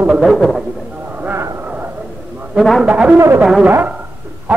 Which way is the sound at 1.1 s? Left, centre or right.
Right.